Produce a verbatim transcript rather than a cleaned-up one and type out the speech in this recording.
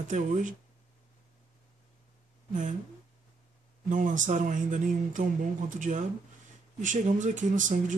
Até hoje, né? Não lançaram ainda nenhum tão bom quanto o Diablo. E chegamos aqui no Sangue de